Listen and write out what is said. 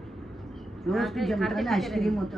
रोज जमता ना, आईस्क्रीम होतं.